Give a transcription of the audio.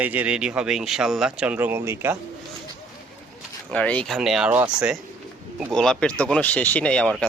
এই যে রেডি হবে ইনশাল্লাহ চন্দ্রমল্লিকা। আর এইখানে আরও আছে, গোলাপের তো কোনো শেষই নেই আমার কাছে।